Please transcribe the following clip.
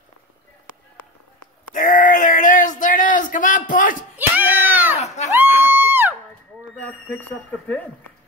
There it is, there it is. Come on, push. Yeah! Horvath picks up the pin.